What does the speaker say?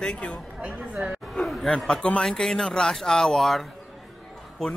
Thank you. Thank you, sir. Yan, pag kumain kayo ng rush hour, puno.